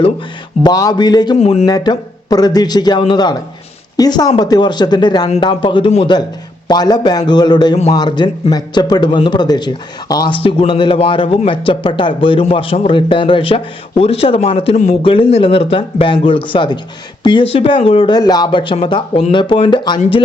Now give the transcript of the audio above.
ഭാവിയിലേക്ക് മുന്നേറ്റം പ്രതീക്ഷിക്കാവുന്നതാണ്. ഈ സാമ്പത്തിക വർഷത്തിന്റെ രണ്ടാം പകുതി മുതൽ പല ബാങ്കുകളുടെയും മാർജിൻ മെച്ചപ്പെടുമെന്ന് പ്രതീക്ഷിക്കാം. ആസ്തി ഗുണനിലവാരവും മെച്ചപ്പെട്ടാൽ വരും വർഷം റിട്ടേൺ റേഷ്യോ 1 ശതമാനത്തിന് മുകളിൽ നിലനിർത്താൻ ബാങ്കുകൾക്ക് സാധിക്കും. PSU ബാങ്കുകളുടെ ലാഭക്ഷമത 1.5.